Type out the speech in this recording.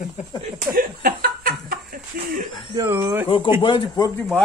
Deu ruim. Colocou banho de porco demais.